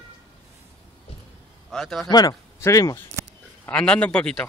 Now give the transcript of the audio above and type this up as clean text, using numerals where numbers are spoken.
Ahora te vas a... Bueno, seguimos. Andando un poquito.